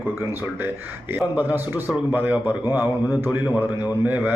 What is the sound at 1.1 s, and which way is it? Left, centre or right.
Speech, right.